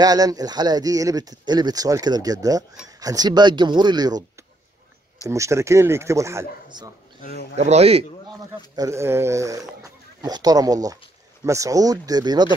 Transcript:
فعلا الحلقة دي قلبت سؤال كده بجد. ها؟ هنسيب بقى الجمهور اللي يرد، المشتركين اللي يكتبوا الحل. صح. يا إبراهيم محترم والله. مسعود بينظف.